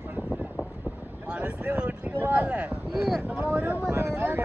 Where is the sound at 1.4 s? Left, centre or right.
Right.